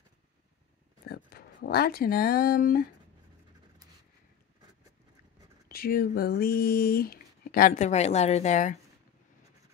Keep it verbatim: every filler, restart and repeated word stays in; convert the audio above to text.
The Platinum Jubilee. I got the right letter there.